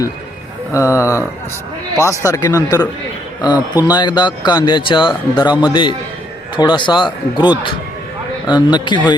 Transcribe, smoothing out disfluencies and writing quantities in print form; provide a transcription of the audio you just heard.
5 तारखेनंतर पुन्हा एकदा कांद्याच्या दरामध्ये थोडासा ग्रोथ नक्की होईल.